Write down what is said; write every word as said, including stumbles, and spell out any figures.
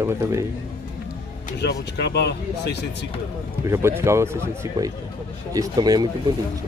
Também. O jabuticaba, seiscentos e cinquenta. O jabuticaba, seiscentos e cinquenta. Esse também é muito bonito.